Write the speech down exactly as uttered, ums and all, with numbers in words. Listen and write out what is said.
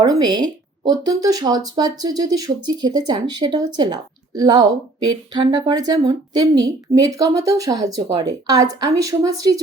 গরমে অত্যন্ত সহজপাচ্য যদি সবজি খেতে চান সেটা হচ্ছে লাউ। লাউ পেট ঠান্ডা করে যেমন, তেমনি মেদ কমাতেও সাহায্য করে। আজ আমি সোমাশ্রী।